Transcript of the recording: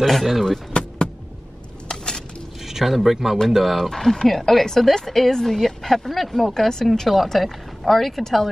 Thirsty anyway. She's trying to break my window out. Yeah. Okay, so this is the peppermint mocha signature latte. Already could tell.